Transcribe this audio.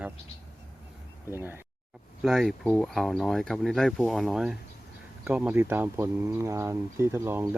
ครับ เป็นยังไง ไร่ภูอ่าวน้อยครับวันนี้ไร่ภูอ่าวน้อย ก็มาติดตามผลงานที่ทดลอง